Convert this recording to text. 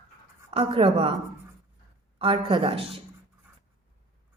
Akraba, arkadaş.